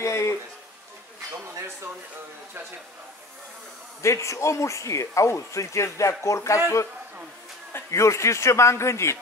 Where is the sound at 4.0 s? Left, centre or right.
Left.